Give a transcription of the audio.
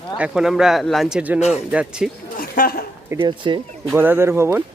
এখন আমরা লাঞ্চের জন্য যাচ্ছি। এটি হচ্ছে গদাধর ভবন।